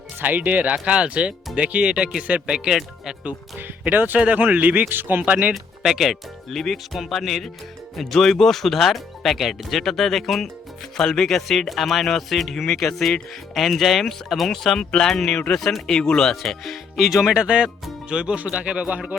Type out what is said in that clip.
সাইডে রাখা আছে। দেখি এটা কিসের প্যাকেট একটু। এটা হচ্ছে দেখুন লিবিক্স কোম্পানির প্যাকেট, লিবিক্স কোম্পানির জৈব সুধার প্যাকেট, যেটাতে দেখুন fulvic acid, amino acid, humic acid, enzymes এবং সাম প্ল্যান্ট নিউট্রিশন এইগুলো আছে। এই জমিটাতে জৈব সুধাকে ব্যবহার।